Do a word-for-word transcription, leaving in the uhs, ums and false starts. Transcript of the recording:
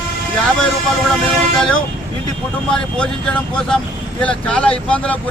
యాభై రూపాయలు కూడా మిగులుతలేవు. ఇంటి కుటుంబాన్ని పోషించడం కోసం ఇలా చాలా ఇబ్బందులకు.